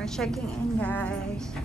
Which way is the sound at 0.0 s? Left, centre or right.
Centre.